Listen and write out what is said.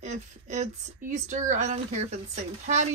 If it's Easter, I don't care if it's St.